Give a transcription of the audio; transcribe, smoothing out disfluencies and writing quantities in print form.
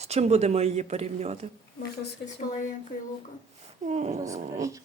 З чим будемо її порівнювати? Може, з С половинкой лука.